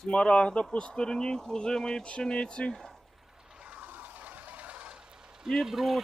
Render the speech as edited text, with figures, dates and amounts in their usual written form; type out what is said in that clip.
Смарагда по стерні озимої пшениці. І другу.